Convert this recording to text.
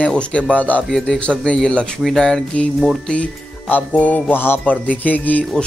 उसके बाद आप ये देख सकते हैं, ये लक्ष्मी नारायण की मूर्ति आपको वहाँ पर दिखेगी।